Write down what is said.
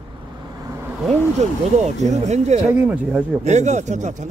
공천 줘도 지금 현재 책임을 져야죠. 내가 잠깐.